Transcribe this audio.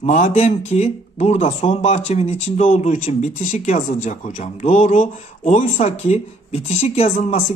Madem ki burada son bahçemin içinde olduğu için bitişik yazılacak hocam. Doğru. Oysa ki bitişik yazılması